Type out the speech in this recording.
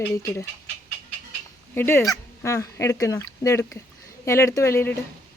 വെളിയിക്കിട് ഇട്. ആ എടുക്കുന്ന ഇതെടുക്ക്, ഇല എടുത്ത് വെളിയിലിട്.